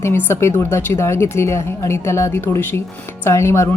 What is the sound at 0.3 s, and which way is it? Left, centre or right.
Speech, left.